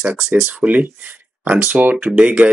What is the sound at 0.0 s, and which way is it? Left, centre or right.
Speech, centre.